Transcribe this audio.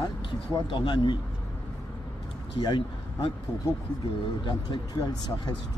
Qui voit dans la nuit, qui a pour beaucoup d'intellectuels, ça reste.